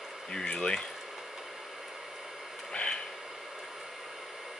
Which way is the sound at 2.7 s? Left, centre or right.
Left.